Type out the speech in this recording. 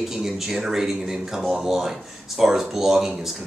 And generating an income online as far as blogging is concerned.